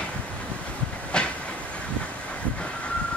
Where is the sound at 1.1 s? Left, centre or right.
Centre.